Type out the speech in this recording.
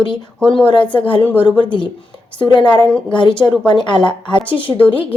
होनमोहराचं घालून बरोबर दिली. सूर्यनारायण घारीच्या रूपाने आला. हातची शिदोरी.